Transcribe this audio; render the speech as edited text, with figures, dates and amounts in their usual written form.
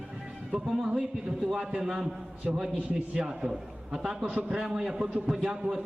Допомогли підготувати нам сьогоднішнє свято. А також окремо я хочу подякувати.